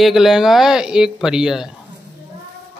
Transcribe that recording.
एक लहंगा है, एक फरिया है।